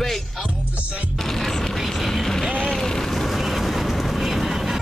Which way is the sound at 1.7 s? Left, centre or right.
Centre.